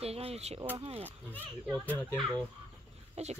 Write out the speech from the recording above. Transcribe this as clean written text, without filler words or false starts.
Chị cho chị ô ha vậy. Ừ, ô kia là trên cô. Cái chị.